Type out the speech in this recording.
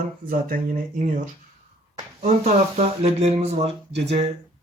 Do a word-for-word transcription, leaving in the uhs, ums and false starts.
Zaten yine iniyor. Ön tarafta ledlerimiz var. Gece.